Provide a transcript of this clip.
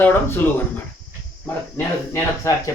చదవడం సులువు అనమాట. మరి నేను ఒకసారి.